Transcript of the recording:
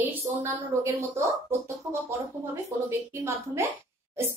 AIDS অন্যান্য রোগের মতো প্রত্যক্ষ বা পরোক্ষভাবে কোনো ব্যক্তির মাধ্যমে।